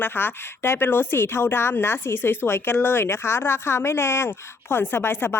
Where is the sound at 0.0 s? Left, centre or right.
Left.